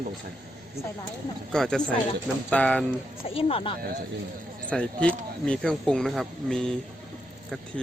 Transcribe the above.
ใส่หลายเนาะ ก็จะใส่น้ำตาล ใส่อินหรอเนาะ ใส่อิน ใส่พริก มีเครื่องปรุงนะครับ มีกระเทียม